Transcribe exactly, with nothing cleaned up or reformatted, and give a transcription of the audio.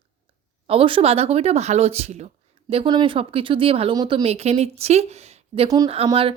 অবশ্য বাঁধাকপিটা ভালো ছিল। দেখুন, আমি সব কিছু দিয়ে ভালো মতো মেখে নিচ্ছি। দেখুন আমার।